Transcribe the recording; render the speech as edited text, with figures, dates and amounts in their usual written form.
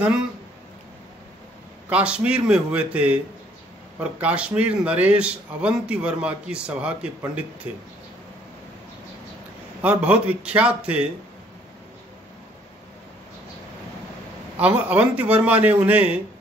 कश्मीर में हुए थे और कश्मीर नरेश अवंती वर्मा की सभा के पंडित थे और बहुत विख्यात थे। अवंती वर्मा ने उन्हें